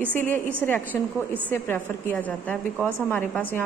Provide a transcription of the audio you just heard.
इसीलिए इस रिएक्शन को इससे प्रेफर किया जाता है, because हमारे पास यहाँ।